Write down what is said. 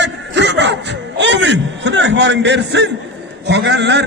Ko'p ot. Amin. Xudo akbaring bersin. Qolganlar.